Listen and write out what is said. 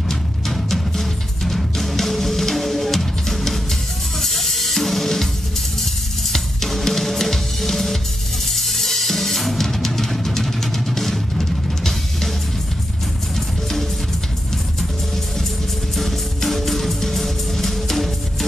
(no speech)